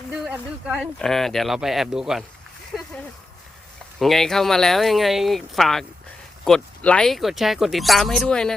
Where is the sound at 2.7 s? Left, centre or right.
Centre.